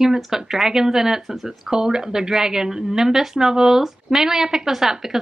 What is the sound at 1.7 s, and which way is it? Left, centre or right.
Speech, right.